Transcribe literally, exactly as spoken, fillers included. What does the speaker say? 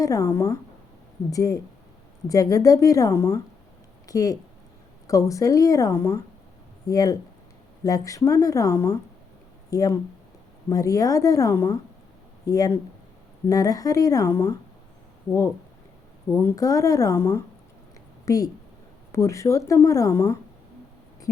Rama, J Jagadabhirama, K Kausalya Rama, L Lakshmana Rama, M Maryada Rama, N Narahari Rama, O Omkara Rama, P Purushottama Rama.